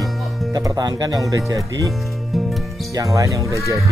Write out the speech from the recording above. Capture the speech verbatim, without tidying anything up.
Kita pertahankan yang udah jadi, yang lain yang udah jadi.